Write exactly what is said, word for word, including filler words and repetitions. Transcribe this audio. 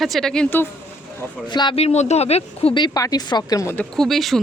আচ্ছা, এটা কিন্তু ফ্লাবির মধ্যে হবে, খুবই পার্টি ফ্রকের মধ্যে, খুবই সুন্দর।